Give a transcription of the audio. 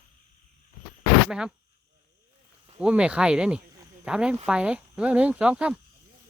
จับไหมครับ โอ้ยแม่ไข่ได้นี่ จับได้ไปเลยหนึ่งสองสาม